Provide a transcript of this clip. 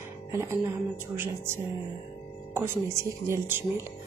على انها منتوجات cosmétiques ديال التجميل.